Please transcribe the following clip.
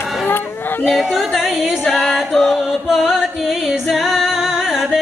Ναι, τούτα ίζα το ποτίζα.